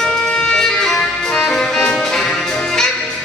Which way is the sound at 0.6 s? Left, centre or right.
Centre.